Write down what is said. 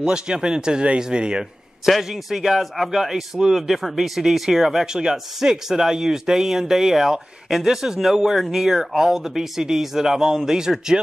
Let's jump into today's video. So as you can see, guys, I've got a slew of different BCDs here. I've actually got 6 that I use day in, day out, and this is nowhere near all the BCDs that I've owned. These are just